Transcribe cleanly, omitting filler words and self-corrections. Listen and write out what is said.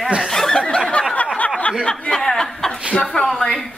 Yes. Yeah, definitely.